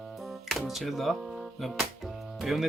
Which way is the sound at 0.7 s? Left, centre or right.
Centre.